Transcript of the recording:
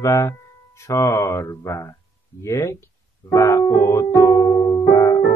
و 4 و 1 و او 2 و.